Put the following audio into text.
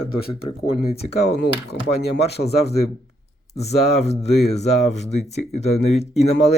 Досить прикольно і цікаво. Ну, компанія Marshall завжди, завжди, завжди, навіть і на